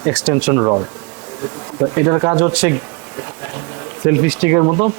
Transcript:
Extension rod. তো এটার কাজ হচ্ছে সেলফি স্টিকের মতো।